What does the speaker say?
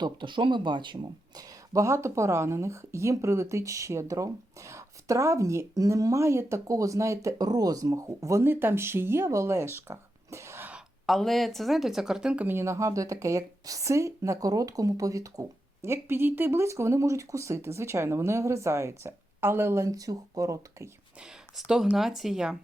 Тобто, що ми бачимо? Багато поранених, їм прилетить щедро. В травні немає такого, знаєте, розмаху. Вони там ще є в Олешках. Але це, знаєте, ця картинка мені нагадує таке, як пси на короткому повідку. Як підійти близько, вони можуть кусити. Звичайно, вони огризаються. Але ланцюг короткий. Стагнація.